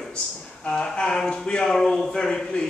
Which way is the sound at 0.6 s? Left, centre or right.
Left.